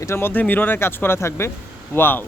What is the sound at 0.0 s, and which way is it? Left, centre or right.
Speech, left.